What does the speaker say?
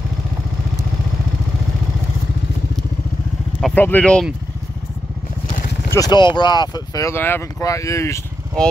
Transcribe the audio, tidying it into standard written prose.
I've probably done just over half at field and I haven't quite used all